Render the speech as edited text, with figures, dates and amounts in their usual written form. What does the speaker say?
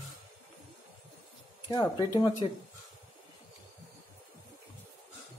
Yeah, pretty much it.